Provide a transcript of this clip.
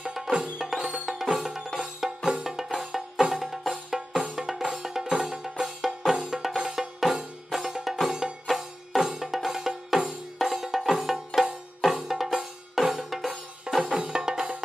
(no speech)